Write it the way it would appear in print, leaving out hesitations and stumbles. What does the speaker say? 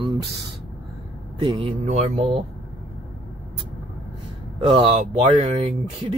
The normal wiring to